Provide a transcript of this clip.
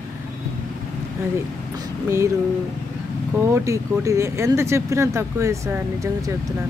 అది మీరు కోటి కోటి ఎంత చెప్పినా తక్కువే సార్, నిజంగా చెప్తున్నాను.